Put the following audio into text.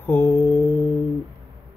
Po.